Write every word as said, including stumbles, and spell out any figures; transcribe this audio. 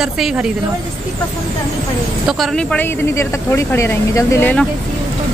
से ही खरीद लो। जबरदस्ती पसंद करनी पड़ेगी। तो करनी पड़ेगी, इतनी देर तक थोड़ी खड़े रहेंगे, जल्दी ले लो।